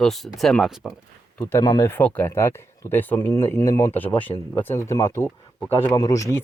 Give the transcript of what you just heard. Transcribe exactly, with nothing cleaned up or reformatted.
To jest C-Max. Tutaj mamy Fokę, tak? Tutaj są inne, inne montaże. Właśnie, wracając do tematu, pokażę Wam różnicę.